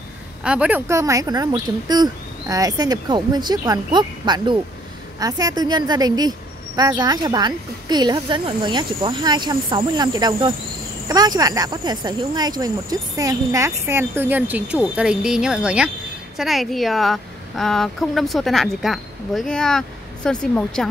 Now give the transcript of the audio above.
Với động cơ máy của nó là 1.4, xe nhập khẩu nguyên chiếc của Hàn Quốc, bản đủ, xe tư nhân gia đình đi. Và giá chào bán cực kỳ là hấp dẫn mọi người nhé, chỉ có 265 triệu đồng thôi. Các bác chị bạn đã có thể sở hữu ngay cho mình một chiếc xe Hyundai Accent tư nhân chính chủ gia đình đi nhé mọi người nhé. Xe này thì không đâm xô tai nạn gì cả, với cái sơn xi màu trắng.